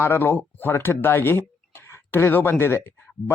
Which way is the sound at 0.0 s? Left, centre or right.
Left.